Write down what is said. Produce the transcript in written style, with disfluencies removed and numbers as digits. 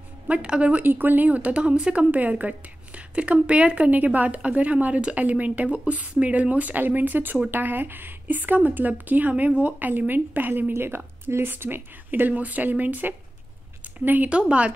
But अगर वो equal नहीं होता तो हम उसे कंपेयर करते हैं। फिर कंपेयर करने के बाद अगर हमारा जो एलिमेंट है वो उस middle most element से छोटा है, इसका मतलब कि हमें वो एलिमेंट पहले मिलेगा लिस्ट में middle most element से, नहीं तो बाद।